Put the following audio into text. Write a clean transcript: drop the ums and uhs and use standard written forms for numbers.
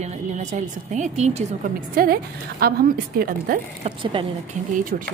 लेना चाहे ले सकते हैं। ये तीन चीज़ों का मिक्सचर है। अब हम इसके अंदर सबसे पहले रखेंगे ये छोटी।